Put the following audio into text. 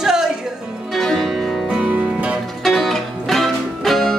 Show you.